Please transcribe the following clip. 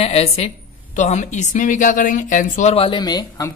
ऐसे। तो हम इसमें भी क्या करेंगे, आंसर वाले में हम।